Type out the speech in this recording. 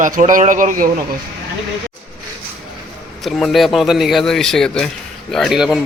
थोडा थोडा करून घेऊ नकोस. तर मंडळी, आपण आता निघायचा विषय घेतोय. गाडीला पण.